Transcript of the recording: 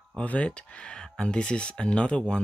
of it. And this is another one.